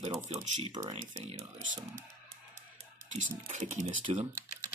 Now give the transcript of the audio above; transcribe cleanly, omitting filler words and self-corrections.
They don't feel cheap or anything, you know, there's some decent clickiness to them.